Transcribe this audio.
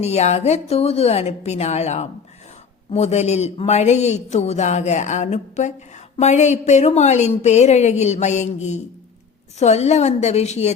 தூது அனுப்பினாளாம். முதலில் மழையை தூதாக அனுப்ப மழை பெருமாளின் பேரழகில் மயங்கி சொல்ல வந்த விஷய.